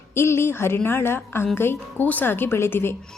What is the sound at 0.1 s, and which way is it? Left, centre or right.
A woman's voice, left.